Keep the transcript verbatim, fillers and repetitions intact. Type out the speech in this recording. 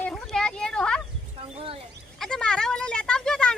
હું લેવા જઈએ ડોહા? કંકોડો લે. આ તો મારા ઓલે લેતા આવજો તાણ.